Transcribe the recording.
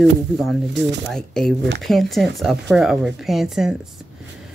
We're going to do like a repentance, a prayer of repentance.